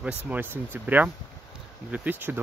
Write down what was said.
8 сентября 2020.